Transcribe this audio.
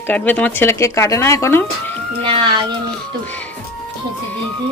কাটবে তোমার ছেলেকে, কাটে না এখনো? না, আগে আমি একটু খেতে দিয়ে দিই।